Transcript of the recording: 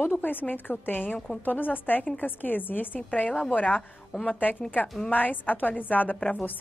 O conhecimento que eu tenho, com todas as técnicas que existem para elaborar uma técnica mais atualizada para você.